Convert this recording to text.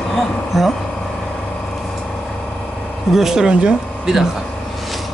Tamam mı? Ha. Göster önce. Bir dakika.